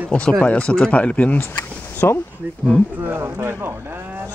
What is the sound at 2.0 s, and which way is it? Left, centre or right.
Speech, left.